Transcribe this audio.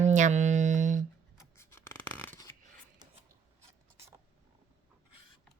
냠.